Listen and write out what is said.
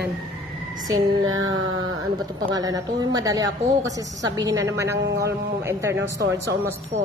Ano ba itong pangalan na to? Madali ako kasi sasabihin na naman ang internal storage almost full.